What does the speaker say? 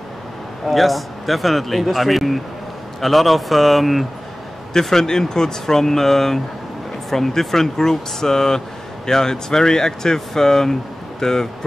Yes, definitely. Industry? I mean, a lot of different inputs from different groups. Yeah, it's very active. The